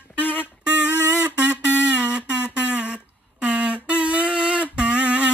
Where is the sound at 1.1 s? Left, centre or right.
Right.